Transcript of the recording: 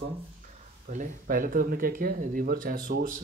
पहले तो हमने क्या किया, रिवर चाहे सोर्स।